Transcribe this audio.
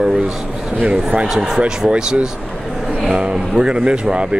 Was, you know, find some fresh voices. We're going to miss Robbie.